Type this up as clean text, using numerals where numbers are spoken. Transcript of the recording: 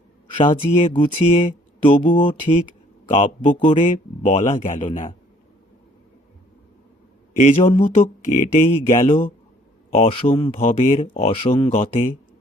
সাজিয়ে গুছিয়ে তবুও ঠিক কাব্য করে বলা গেল না। এ জন্ম তো কেটেই গেল অসম্ভবের অসঙ্গতে।